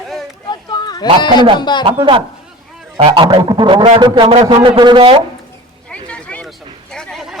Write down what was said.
মাঝখানে যান, শান্ত যান। আমরা একটু তোমরা একটু ক্যামেরার সামনে চলে যাও।